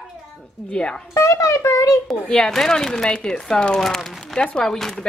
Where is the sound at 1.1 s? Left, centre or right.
Left.